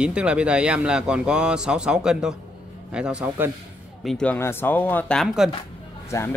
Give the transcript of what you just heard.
Tức là bây giờ em là còn có 66 cân thôi. Đấy, 66 cân. Bình thường là 68 cân. Giảm.